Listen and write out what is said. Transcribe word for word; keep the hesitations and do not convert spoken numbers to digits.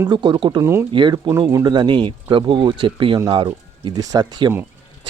పండ్లు కొరుకుటను ఏడుపును ఉండునని ప్రభువు చెప్పియున్నారు. ఇది సత్యము.